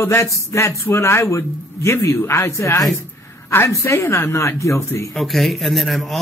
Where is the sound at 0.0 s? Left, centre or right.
Left.